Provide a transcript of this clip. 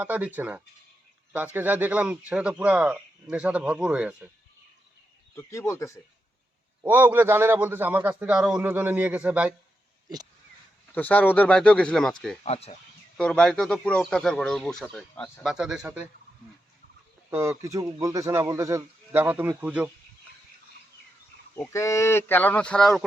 পাতা দিচ্ছে না। তো আজকে যা দেখলাম, ছেলে তো পুরা নেশাতে ভরপুর হয়ে আছে। তো কি বলতেছে? ও ওগুলো জানে না, বলতেছে আমার কাছ থেকে আরো অন্যজনে নিয়ে গেছে বাইক। তো স্যার, ওদের বাড়িতেও গেছিলাম আজকে। আচ্ছা। তোর বাড়িতেও তো পুরো অত্যাচার করে ওর বউর সাথে, বাচ্চাদের সাথে। তো কিছু বলতেছে না, বলতেছে দেখো তুমি খুঁজো। ওকে কেলানো ছাড়া ওর।